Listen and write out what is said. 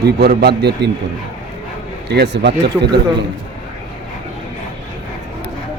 দুই পরে বাদ দিয়ে তিন পরে, ঠিক আছে। বাচ্চার ফেদার।